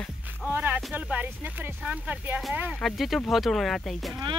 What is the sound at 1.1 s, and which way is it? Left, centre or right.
Speech, right.